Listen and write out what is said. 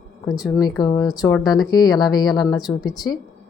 కొంచెం మీకు చూడడానికి ఎలా వేయాలన్నా చూపించి.